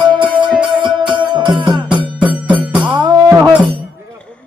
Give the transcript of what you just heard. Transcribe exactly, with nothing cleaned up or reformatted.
आओ।